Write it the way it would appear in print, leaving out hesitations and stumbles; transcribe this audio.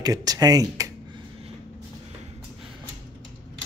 A tank.